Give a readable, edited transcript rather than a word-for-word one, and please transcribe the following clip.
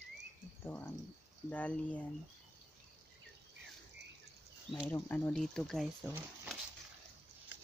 Ito ang dahlia. Mayroong ano dito guys, oh.